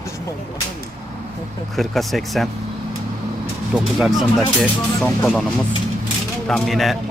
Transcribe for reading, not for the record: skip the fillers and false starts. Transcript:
40'a 80 9 aksındaki son kolonumuz tam yine.